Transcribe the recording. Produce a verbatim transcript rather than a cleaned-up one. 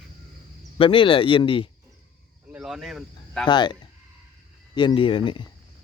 แบบนี้แหละเย็นดี มันไม่ร้อนแน่มันตาม ใช่ เย็นดีแบบนี้